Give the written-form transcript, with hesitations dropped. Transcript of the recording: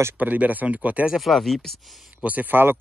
Para liberação de Cotesia flavipes, você fala